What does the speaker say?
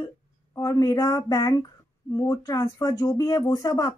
और मेरा bank mode transfer जो भी है वो सब आप।